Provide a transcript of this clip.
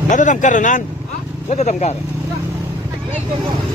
Ndak ado damkar, Nan? Ndak ado damkar.